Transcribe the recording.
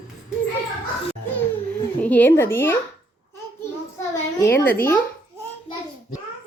ఏందది? ఏందది?